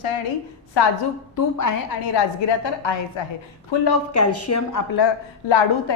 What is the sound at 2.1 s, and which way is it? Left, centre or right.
A woman's voice, left.